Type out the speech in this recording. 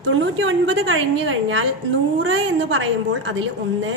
99 കഴിഞ്ഞു കഴിഞ്ഞാൽ 100 എന്ന് പറയുമ്പോൾ അതിൽ 1,